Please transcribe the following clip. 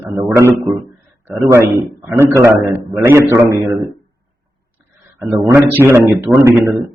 அந்த உடலுக்குள் கருவாகி அணுக்களாக விளையத் தொடங்குகிறது. அந்த உணர்ச்சிகள் அங்கே தோன்றுகின்றது.